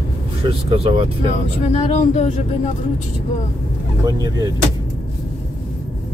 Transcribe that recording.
Wszystko załatwione. No, musimy na rondo, żeby nawrócić, bo nie wiedział.